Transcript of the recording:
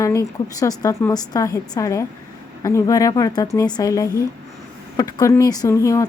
आणि खूप स्वस्तात मस्त आहेत साड्या आणि बऱ्या पडतात नेसायलाही, पटकन नेसूनही होतात.